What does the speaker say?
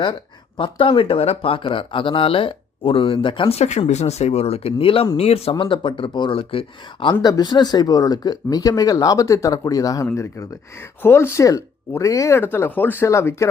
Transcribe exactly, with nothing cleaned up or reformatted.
பத்தாம் வீட்டை வேற பார்க்குறார். அதனால் ஒரு இந்த கன்ஸ்ட்ரக்ஷன் பிஸ்னஸ் செய்பவர்களுக்கு, நிலம் நீர் சம்பந்தப்பட்டிருப்பவர்களுக்கு, அந்த பிஸ்னஸ் செய்பவர்களுக்கு மிக மிக லாபத்தை தரக்கூடியதாக அமைந்திருக்கிறது. ஹோல்சேல், ஒரே இடத்துல ஹோல்சேலாக விற்கிற.